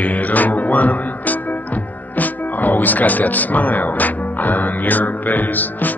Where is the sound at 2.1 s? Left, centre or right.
Left.